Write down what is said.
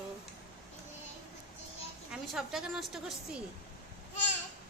আমি সব টাকা নষ্ট করছি। হ্যাঁ।